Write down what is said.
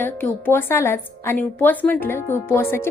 की उपवास आलाच आणि उपवास म्हटलं की उपवासाचे.